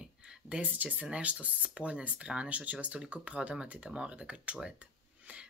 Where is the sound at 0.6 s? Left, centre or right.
Right.